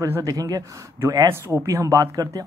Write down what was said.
देखेंगे जो SOP हम बात करते हैं।